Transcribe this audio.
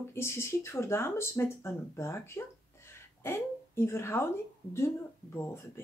Is geschikt voor dames met een buikje en in verhouding dunne bovenbeen.